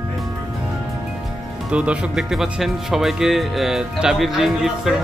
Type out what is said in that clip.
তো দর্শক দেখতে পাচ্ছেন সবাইকে চাবির রিং গিফট করা।